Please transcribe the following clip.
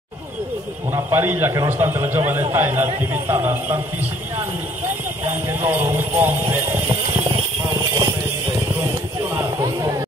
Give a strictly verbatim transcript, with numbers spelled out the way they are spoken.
Una pariglia che nonostante la giovane età è in attività da tantissimi anni, e anche loro un ponte molto ben confezionato.